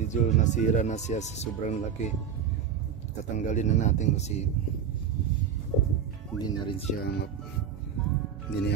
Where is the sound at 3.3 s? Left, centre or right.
Left.